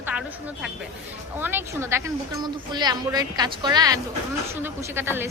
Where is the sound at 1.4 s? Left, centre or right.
Centre.